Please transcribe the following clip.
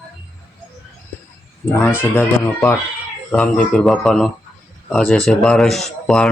આ છે દાદાનો પાઠ, રામદેવ પીર બાપાનો. આજે છે બારસ.